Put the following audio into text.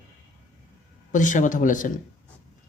প্রতিষ্ঠার কথা বলেছেন।